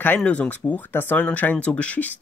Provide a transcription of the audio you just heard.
Kein Lösungsbuch. Das sollen anscheinend so